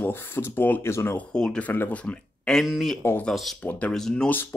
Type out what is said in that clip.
Football is on a whole different level from any other sport. There is no sport.